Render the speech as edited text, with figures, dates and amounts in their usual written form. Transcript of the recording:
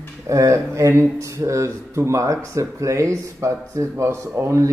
And to mark the place, but it was only.